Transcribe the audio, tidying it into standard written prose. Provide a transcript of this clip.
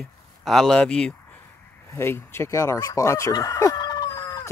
I love you. Hey, check out our sponsor.